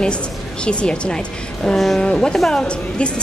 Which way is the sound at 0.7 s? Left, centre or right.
Left.